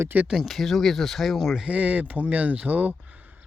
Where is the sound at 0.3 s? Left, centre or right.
Centre.